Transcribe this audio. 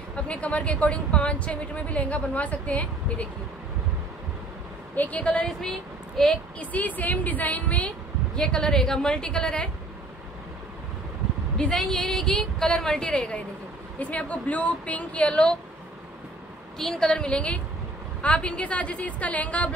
अपने कमर के according 5-6 metre में भी लहंगा बनवा सकते हैं। ये देखिए, एक ये कलर इसमें, एक इसी सेम डिजाइन में ये कलर रहेगा, मल्टी कलर है, डिजाइन यही रहेगी, कलर मल्टी रहेगा। ये देखिए, इसमें आपको blue, pink, yellow 3 colour मिलेंगे। आप इनके साथ जैसे इसका लहंगा।